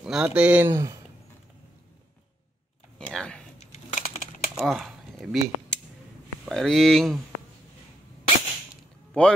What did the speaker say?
Natin. Yan. Oh, heavy. Firing.